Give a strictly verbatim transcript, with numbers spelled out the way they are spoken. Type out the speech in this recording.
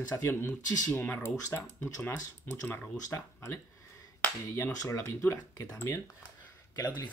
Sensación muchísimo más robusta, mucho más, mucho más robusta, ¿vale? Eh, ya no solo la pintura, que también, que la he utilizado.